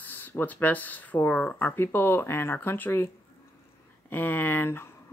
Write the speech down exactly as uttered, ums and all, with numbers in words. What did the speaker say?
What's best for our people and our country. And